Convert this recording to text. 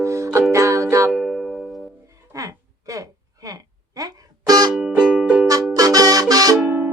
Up, down, up. 하나, 둘, 셋, 넷.